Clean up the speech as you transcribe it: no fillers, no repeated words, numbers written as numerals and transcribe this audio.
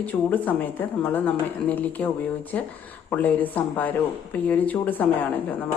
ചൂട് സമയത്ത് നമ്മൾ നെല്ലിക്ക ഉപയോഗിച്ച് ഉള്ള ഒരു സംഭാരവും, ഇപ്പോൾ ഈ ഒരു ചൂട് സമയമാണല്ലോ, നമ്മൾ.